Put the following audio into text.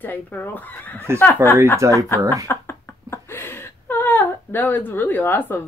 Diaper. His furry diaper. No, it's really awesome.